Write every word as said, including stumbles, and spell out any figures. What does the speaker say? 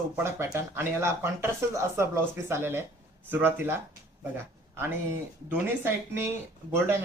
Uppada pattern आणि याला कॉन्ट्रास्टच असं ब्लाऊज पीस आलेलं आहे सुरुवातीला बघा आणि दोन्ही साईडनी गोल्डन.